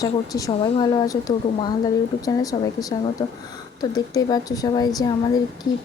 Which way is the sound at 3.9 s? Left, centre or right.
Centre.